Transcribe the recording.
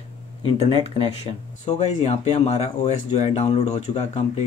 Internet connection. So guys यहाँ पे हमारा OS जो है डाउनलोड हो चुका है कंप्लीट।